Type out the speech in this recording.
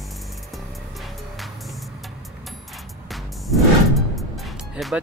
Hebat.